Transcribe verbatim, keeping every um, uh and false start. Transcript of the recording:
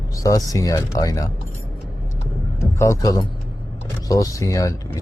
Sağ sinyal ayna. Kalkalım. Sol sinyal.